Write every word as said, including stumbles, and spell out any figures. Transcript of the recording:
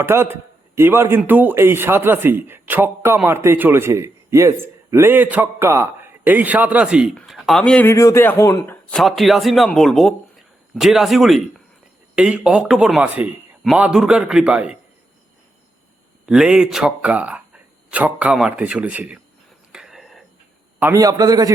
অর্থাৎ এবার কিন্তু এই সাত রাশি ছক্কা মারতে চলেছে। ইয়েস, লে ছক্কা। এই সাত রাশি, আমি এই ভিডিওতে এখন সাতটি রাশির নাম বলবো, যে রাশিগুলি এই অক্টোবর মাসে মা দুর্গার কৃপায় লে ছক্কা ছক্কা মারতে চলেছে। আমি আপনাদের কাছে।